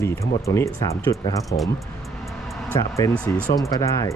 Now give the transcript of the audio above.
หรี่ทั้งหมดตรงนี้ 3 จุดนะครับผม จะเป็นสีส้มก็ได้